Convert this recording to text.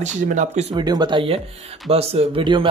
चीज़ें मैंने आपको इस वीडियो में बताई है। बस वीडियो में।